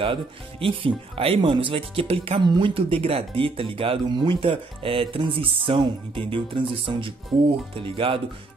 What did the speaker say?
Enfim, aí, mano, você vai ter que aplicar muito degradê, tá ligado? Muita transição, entendeu? Transição de cor, tá ligado?